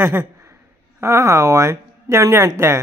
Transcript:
好好玩，亮亮的。